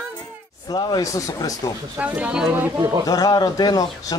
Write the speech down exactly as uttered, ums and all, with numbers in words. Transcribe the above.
Слава Ісусу Христу! Дорога родина,